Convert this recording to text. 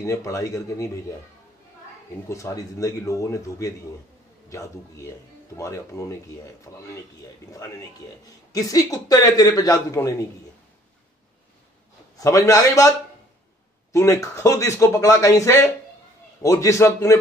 इन्हें पढ़ाई करके नहीं भेजा है, इनको सारी जिंदगी लोगों ने धोखे दिए हैं, जादू किए हैं, तुम्हारे अपनों ने किया है, फलाने ने किया है, ढिमकाने ने किया है, किसी कुत्ते ने तेरे पे जादू टोने नहीं किए। समझ में आ गई बात? तूने खुद इसको पकड़ा कहीं से, और जिस वक्त तूने।